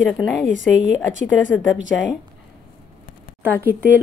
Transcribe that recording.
रखना है जिससे ये अच्छी तरह से दब जाए, ताकि तेल।